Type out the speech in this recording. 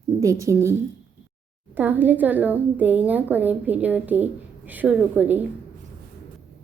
দেখে নিই। তাহলে চলো দেরি না করে ভিডিওটি শুরু করি।